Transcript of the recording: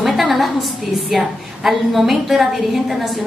Sometan a la justicia. Al momento era dirigente nacional.